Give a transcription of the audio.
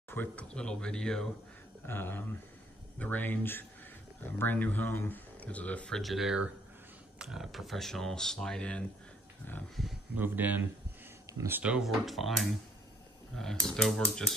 Quick little video. The range, brand new home. This is a Frigidaire professional slide in, moved in, and the stove worked fine. Stove worked just